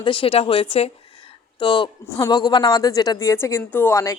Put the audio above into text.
সেটা হয়েছে। তো ভগবান আমাদের যেটা দিয়েছে কিন্তু অনেক।